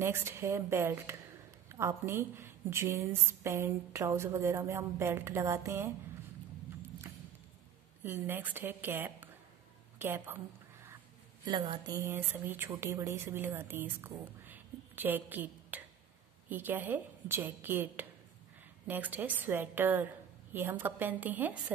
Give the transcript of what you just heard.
Next है belt. आपने jeans, pant, trouser वगैरह में हम बेल्ट लगाते हैं। नेक्स्ट है कैप। कैप हम लगाते हैं, सभी छोटे बड़े सभी लगाते हैं इसको। जैकेट, ये क्या है? जैकेट। नेक्स्ट है स्वेटर, ये हम कब पहनते हैं?